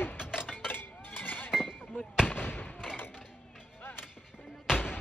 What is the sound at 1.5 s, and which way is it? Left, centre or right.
Clink, centre.